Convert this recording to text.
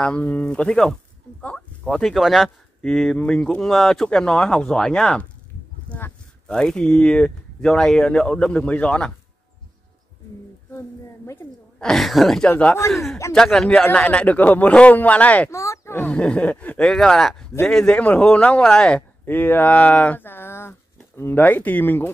Có thích không? Có. Có thích các bạn nhá. Thì mình cũng chúc em nó học giỏi nhá. Đấy thì diều này liệu đâm được mấy gió nào? Hơn mấy trăm gió. Mấy trăm gió. Chắc là liệu lại được một hôm bạn này. Đấy các bạn ạ, dễ một hôm lắm các bạn này. Thì đấy thì mình cũng.